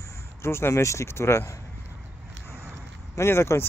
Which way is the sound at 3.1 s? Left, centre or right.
Left.